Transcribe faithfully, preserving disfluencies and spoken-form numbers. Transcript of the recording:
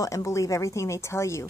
And believe everything they tell you.